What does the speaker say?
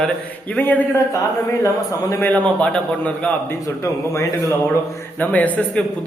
இவங்க எதுக்குடா காரணமே இல்லாம சம்மந்தமே இல்லாம பாட்டை போடணும் இருக்கா அப்படின்னு சொல்லிட்டு உங்க மைண்டுக்குள்ள ஓடும். நம்ம எஸ்எஸ்கே புது.